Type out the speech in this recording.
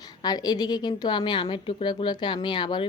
আর এদিকে কিন্তু আমি আমের টুকরাগুলোকে আমি আবারও